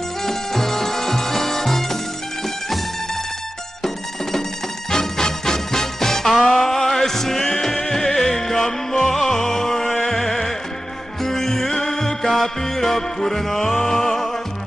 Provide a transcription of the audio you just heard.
I sing amore, do you capire oppure no?